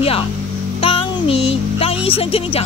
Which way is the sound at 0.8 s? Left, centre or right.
Left.